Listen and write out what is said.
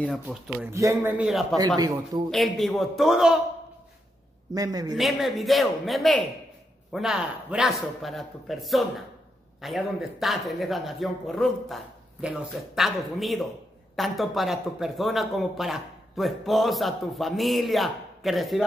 Mira, apóstol. ¿Quién me mira, papá? El bigotudo. El bigotudo. Meme Video. Meme Video. Meme. Un abrazo para tu persona. Allá donde estás, en esa nación corrupta de los Estados Unidos. Tanto para tu persona como para tu esposa, tu familia, que reciba.